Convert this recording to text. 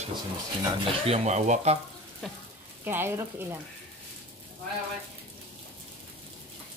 مسكينه عندنا شوية معوقه. كيعايروك إلام.